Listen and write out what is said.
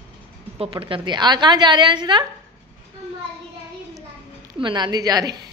पोपट कर दिया। कहाँ जा रहे हैं सीधा? मनाली जा रहे।